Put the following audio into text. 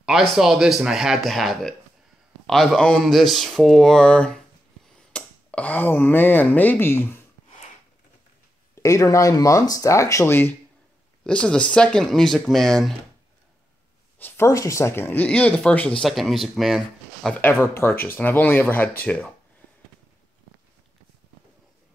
I saw this and I had to have it. I've owned this for, oh man, maybe 8 or 9 months. Actually, this is the second Music Man, first or second, either the first or the second Music Man I've ever purchased, and I've only ever had two.